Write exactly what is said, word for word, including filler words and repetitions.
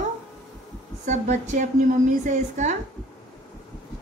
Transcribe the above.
सब बच्चे अपनी मम्मी से इसका।